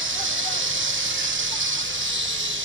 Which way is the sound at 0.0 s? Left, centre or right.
Right.